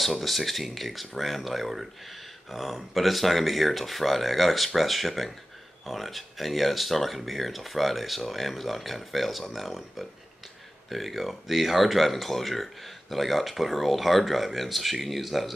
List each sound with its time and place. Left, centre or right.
0.0 s speech: centre